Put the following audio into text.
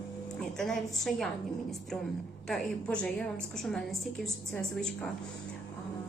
Ні, та навіть в Шаяні мені стрьомно. Та і, Боже, я вам скажу, в мене настільки вже ця звичка.